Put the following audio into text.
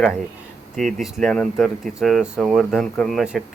आहे. ते दिसल्यानंतर तिचं संवर्धन करणं शक्य.